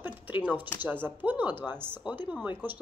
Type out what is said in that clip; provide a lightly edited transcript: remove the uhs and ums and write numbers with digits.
Opet tri novčića za puno od vas. Ovdje imamo i ko što